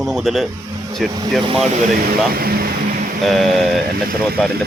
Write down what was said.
മുതൽ ചെട്ടിയാർമാട് വരെയുള്ള NH 66-ന്റെ.